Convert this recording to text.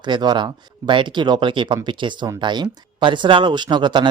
ద్వారా బయటికి లోపలికి పంపించేస్తూ ఉంటాయి. పరిసరాల ఉష్ణోగ్రత.